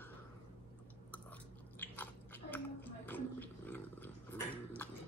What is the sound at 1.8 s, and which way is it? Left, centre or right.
Biting, centre.